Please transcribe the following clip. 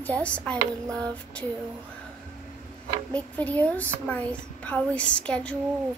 Yes, I would love to make videos. My probably schedule will